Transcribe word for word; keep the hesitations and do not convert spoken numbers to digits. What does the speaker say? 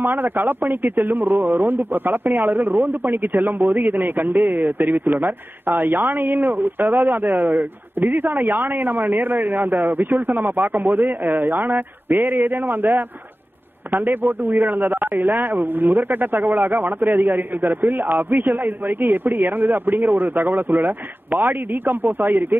அந்த களப்பணிக்கு செல்லும் ரோ- ரோந்து களப்பணியாளர்கள் ரோந்து பணிக்கு செல்லும் போது இதனை கண்டு தெரிவித்துள்ளனர். ஆஹ் யானையின் அதாவது அந்த டிசீஸான யானையை நம்ம நேரில் அந்த விஷுவல்ஸை நம்ம பார்க்கும்போது அஹ் யானை வேற ஏதேனும் அந்த சண்டை போட்டு உயிரிழந்ததா இல்ல முதற்கட்ட தகவலாக வனத்துறை அதிகாரிகள் தரப்பில் அபிஷியலா இது வரைக்கும் எப்படி இறந்தது அப்படிங்கிற ஒரு தகவலை சொல்லல. பாடி டீகம்போஸ் ஆகியிருக்கு.